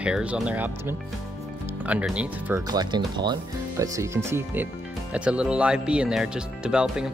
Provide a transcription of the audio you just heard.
Hairs on their abdomen underneath for collecting the pollen. But so you can see that's a little live bee in there just developing and